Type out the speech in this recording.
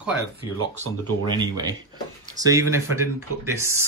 Quite a few locks on the door anyway. So even if I didn't put this